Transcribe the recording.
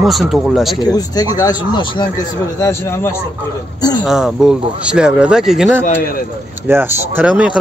Bunisini to'g'irlash kerak. O'zi tagida shundoq shlankasi bo'ladi, shuni almashtirib qo'yiladi. Ha, bo'ldi. Ishlayveradi keyin. Ishlayveradi. Yaxshi. 40 ming.